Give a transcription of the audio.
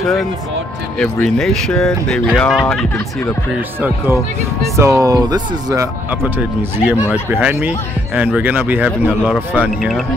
Every nation, there we are. You can see the prayer circle. So this is the Apartheid Museum right behind me, and we're gonna be having a lot of fun here.